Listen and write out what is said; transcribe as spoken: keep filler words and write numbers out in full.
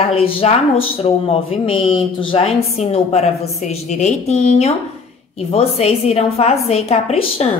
Arley já mostrou o movimento, já ensinou para vocês direitinho e vocês irão fazer caprichando.